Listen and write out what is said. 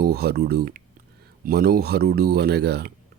మనోహరుడు. మనోహరుడు అనగా